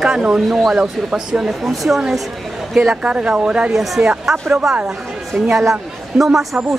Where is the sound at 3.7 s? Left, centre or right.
Centre.